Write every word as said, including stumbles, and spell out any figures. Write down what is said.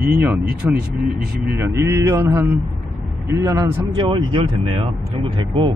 년, 이천이십일 년, 일 년 한, 일 년 한 삼 개월, 이 개월 됐네요. 그 정도 됐고.